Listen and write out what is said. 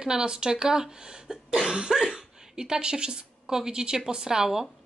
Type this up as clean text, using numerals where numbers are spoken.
Na nas czeka. I tak się wszystko, widzicie, posrało.